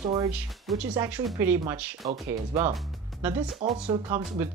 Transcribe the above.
Storage, which is actually pretty much okay as well. Now this also comes with